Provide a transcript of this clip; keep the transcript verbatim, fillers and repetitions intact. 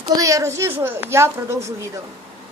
Коли я розріжу, я продовжу відео.